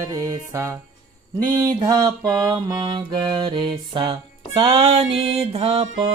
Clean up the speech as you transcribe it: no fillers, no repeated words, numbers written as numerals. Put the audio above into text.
रे सा, नी ध प म ग रे सा, सा नी ध प।